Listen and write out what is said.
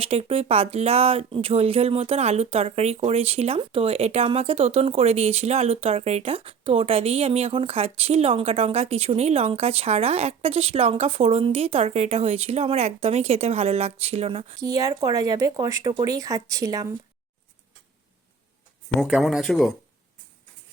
একটু ওই পাতলা ঝোল ঝোল মতন আলুর তরকারি করেছিলাম, তো এটা আমাকে তোতন করে দিয়েছিল আলুর তরকারিটা, তো ওটা দিয়েই আমি এখন খাচ্ছি। লঙ্কা টঙ্কা কিছু নেই, লঙ্কা ছাড়া একটা জাস্ট লঙ্কা ফোড়ন দিয়ে তরকারিটা হয়েছিল। আমার একদমই খেতে ভালো লাগছিল না, কি আর করা যাবে, কষ্ট করেই খাচ্ছিলাম। মৌ কেমন আছো গো?